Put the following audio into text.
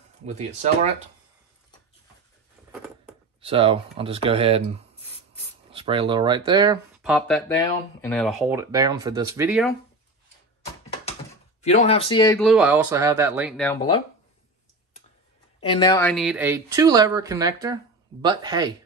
With the accelerant. So I'll just go ahead and spray a little right there, pop that down, and it'll hold it down for this video. If you don't have CA glue, I also have that link down below. And now I need a two-lever connector, but hey,